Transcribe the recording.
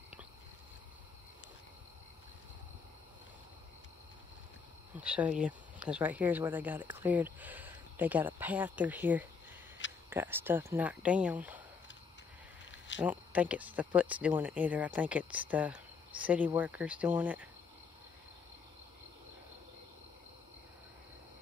I'll show you, because right here is where they got it cleared. They got a path through here. Got stuff knocked down. I don't think it's the foots doing it either. I think it's the city workers doing it.